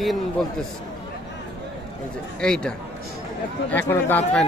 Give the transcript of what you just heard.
3 বলতেছে। এই যে এইটা এখনো দাঁত হয়।